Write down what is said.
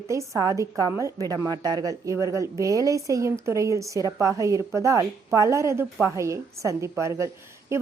சாதிக்காமல் விடமாட்டார்கள். இவர்கள் வேலை செய்யும் துறையில் சிறப்பாக இருப்பதால் பலரது பகையை சந்திப்பார்கள்.